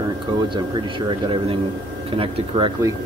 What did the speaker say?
Current codes, I'm pretty sure I got everything connected correctly.